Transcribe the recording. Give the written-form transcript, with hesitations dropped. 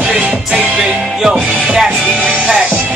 Tape it, yo, Cassidy, 3 packs.